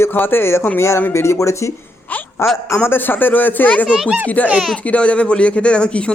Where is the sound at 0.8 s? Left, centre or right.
Left.